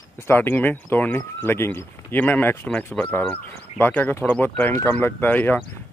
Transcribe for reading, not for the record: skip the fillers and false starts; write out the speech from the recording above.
Starting में तोड़ने लगेंगी। ये मैं max to max बता रहा हूँ। बाकी अगर थोड़ा बहुत टाइम कम लगता है या